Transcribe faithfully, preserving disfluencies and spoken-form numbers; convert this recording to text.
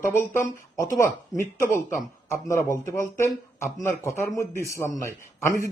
বলতাম অথবা মিথ্যা বলতাম, আপনারা বলতে পারতেন আপনার কথার মধ্যে ইসলাম নাই। আমি যদি